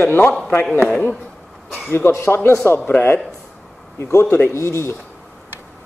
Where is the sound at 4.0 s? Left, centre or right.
Left.